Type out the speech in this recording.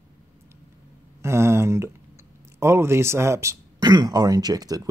And all of these apps are injected.